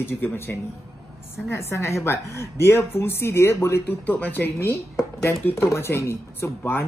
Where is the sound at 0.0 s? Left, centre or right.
Left.